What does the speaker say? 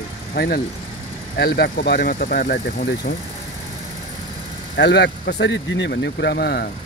Final एलब्यागको बारेमा तपाईहरुलाई देखाउँदैछौँ। एलब्याग कसरी दिने भन्ने कुरामा।